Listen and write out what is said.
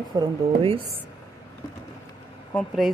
Foram dois. Comprei